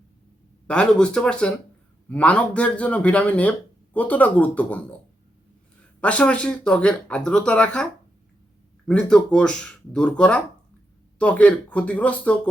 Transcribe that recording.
তাহলে বুঝতে পারছেন মানবদেহের জন্য ভিটামিন এফ কতটা গুরুত্বপূর্ণ। পাশাপাশি ত্বকের আর্দ্রতা রাখা, মৃত কোষ দূর করা, ত্বকের ক্ষতিগ্রস্ত।